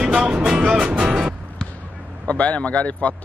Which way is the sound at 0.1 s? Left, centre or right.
Centre.